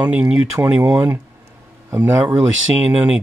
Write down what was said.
U21. I'm not really seeing any